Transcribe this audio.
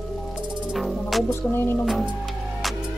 Naubos ko na yun inumin.